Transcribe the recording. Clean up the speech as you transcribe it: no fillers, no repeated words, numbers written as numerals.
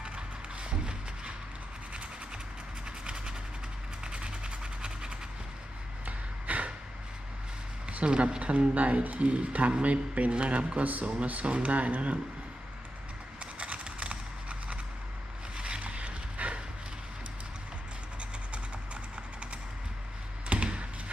สำหรับท่านใดที่ทำไม่เป็นนะครับ ก็ส่งมาซ่อมได้นะครับ